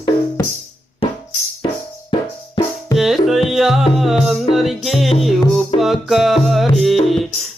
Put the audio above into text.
యేసయ్యా అందరికీ ఉపకారి.